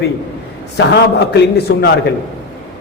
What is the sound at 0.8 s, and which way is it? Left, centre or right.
A man's voice, left.